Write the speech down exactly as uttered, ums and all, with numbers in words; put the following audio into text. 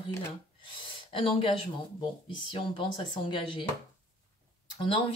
Un engagement. Bon, ici, on pense à s'engager. On a envie.